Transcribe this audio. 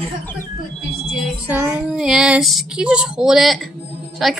So, yes, can you just hold it? So I can